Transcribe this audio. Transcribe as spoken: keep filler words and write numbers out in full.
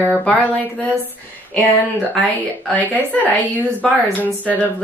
Bar like this. And I, like I said, I use bars instead of